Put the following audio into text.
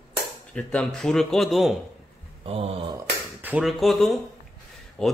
일단 불을 꺼도.